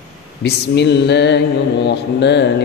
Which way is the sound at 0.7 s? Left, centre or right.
Left.